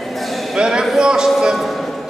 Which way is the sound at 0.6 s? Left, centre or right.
Centre.